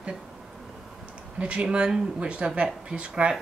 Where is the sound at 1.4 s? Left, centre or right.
Right.